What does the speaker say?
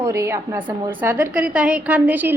मोरे आपणासमोर सादर करीत आहे खानदेशी.